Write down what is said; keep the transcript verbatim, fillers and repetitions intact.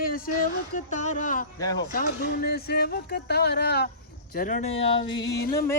સેવક તારા, સાધુને સેવક તારા ચરણે આવીને.